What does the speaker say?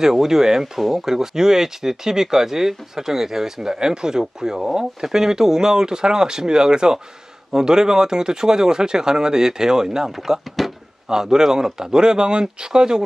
이제 오디오 앰프 그리고 UHD TV까지 설정이 되어 있습니다. 앰프 좋고요. 대표님이 또 음악을 또 사랑하십니다. 그래서 노래방 같은 것도 추가적으로 설치가 가능한데 얘 되어 있나 한번 볼까? 아, 노래방은 없다. 노래방은 추가적으로.